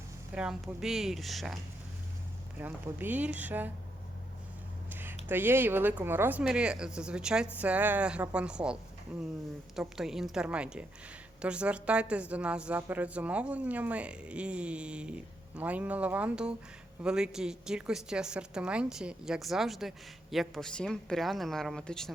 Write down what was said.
Прям побільше. Прям побільше. Та є і в великому розмірі, зазвичай це грапанхол, тобто інтермедії. Тож звертайтесь до нас за передзамовленнями і маємо лаванду в великій кількості асортименті, як завжди, як по всім пряним ароматичним.